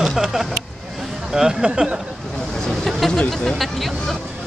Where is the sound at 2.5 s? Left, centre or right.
Centre.